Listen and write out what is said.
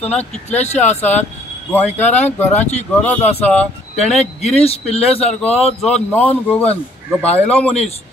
कितलेशे आसात, गोंयकारांक घराची गरज आसा. तेणें गिरीश पिल्ले सारको जो नॉन गोवन, जो भायलो मनीस.